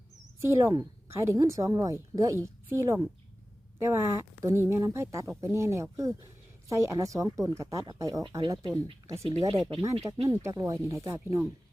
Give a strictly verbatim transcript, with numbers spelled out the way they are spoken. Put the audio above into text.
สี่ร่องขายได้เงินสองร้อยเหลืออีกสี่ร่อง แต่ว่าตัวนี้แม่ลำไผ่ตัดออกไปแน่แล้วคือใส่อันละสองต้นก็ตัดออกไปออกอันละต้นก็สิเหลือได้ประมาณจักเงินจักร้อยนี่นะจ้าพี่น้อง